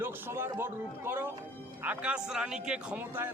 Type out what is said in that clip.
লোকসভার vote root করো, আকাশ রানীকে ক্ষমতায়।